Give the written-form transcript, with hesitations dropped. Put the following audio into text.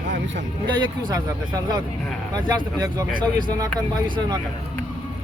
म्हणजे 21,000 द्या, चल जाऊ दे. मग जास्त एक जोग 26 नका आणि 22 नका.